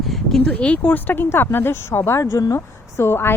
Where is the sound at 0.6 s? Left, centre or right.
Centre.